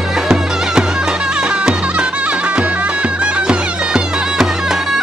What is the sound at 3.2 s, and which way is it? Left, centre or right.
Music, centre.